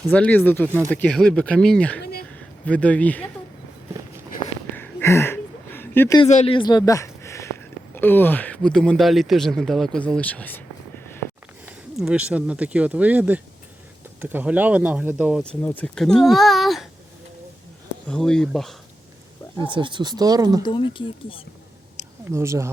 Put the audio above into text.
Залізли тут на такі глиби каміння видові. І ти залізла, да. Ой, будемо далі йти, вже недалеко залишилось. Вийшли на такі от види. Тут така галявина оглядова, це на цих каміннях, глибах. І це в цю сторону. Домики якісь. Дуже гарно.